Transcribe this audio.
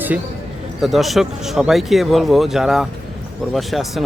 তো দর্শক সবাইকে বলবো, যারা প্রবাসে আসছেন।